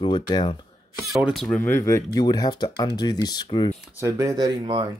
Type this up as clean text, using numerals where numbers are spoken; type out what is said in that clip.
Screw it down. In order to remove it, you would have to undo this screw. So bear that in mind.